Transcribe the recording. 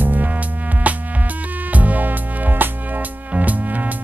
(no speech)